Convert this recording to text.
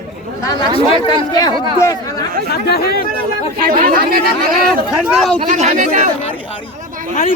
শয়তান।